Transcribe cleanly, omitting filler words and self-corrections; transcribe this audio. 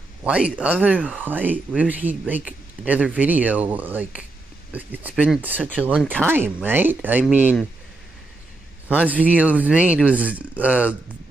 Why would he make another video? Like, it's been such a long time, right? I mean, last video was made was,